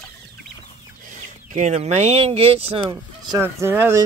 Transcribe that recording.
Can a man get something other